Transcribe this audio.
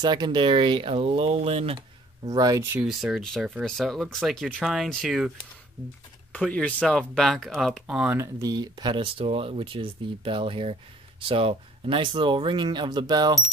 Secondary Alolan Raichu Surgesurfer. So it looks like you're trying to put yourself back up on the pedestal, which is the bell here. So a nice little ringing of the bell.